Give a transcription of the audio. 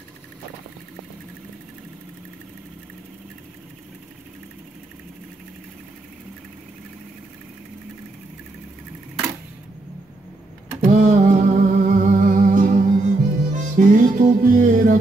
Si tuviera.